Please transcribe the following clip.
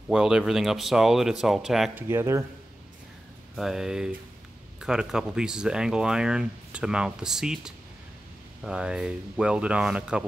Weld everything up solid, it's all tacked together. I cut a couple pieces of angle iron to mount the seat. I welded on a couple